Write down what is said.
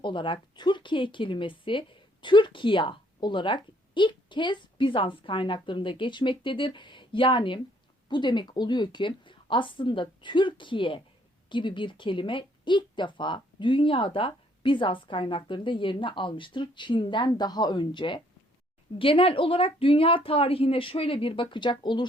Olarak Türkiye kelimesi Türkiye olarak ilk kez Bizans kaynaklarında geçmektedir. Yani bu demek oluyor ki aslında Türkiye gibi bir kelime ilk defa dünyada Bizans kaynaklarında yerini almıştır. Çin'den daha önce. Genel olarak dünya tarihine şöyle bir bakacak olursak,